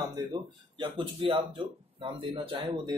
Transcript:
नाम दे दो, या कुछ भी आप जो नाम देना चाहें वो दे।